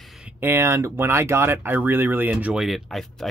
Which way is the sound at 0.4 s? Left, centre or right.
Right.